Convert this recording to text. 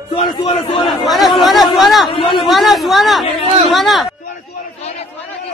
Suara, suara, suara. Suara, suara, suara. Suara, suara. Suara.